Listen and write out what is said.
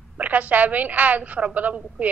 Markaa saameyn aada u fara badan buu ku.